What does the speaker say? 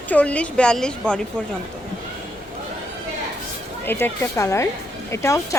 40-42 body পর্যন্ত। এটা একটা কালার, এটাও।